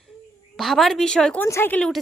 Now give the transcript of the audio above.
ভাবার বিষয়, কোন সাইকেলে উঠে।